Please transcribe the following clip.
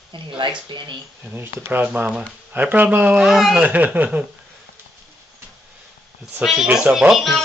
And he likes Benny. And there's the proud mama. Hi, proud mama. Hi. It's such a good job. Oh, he's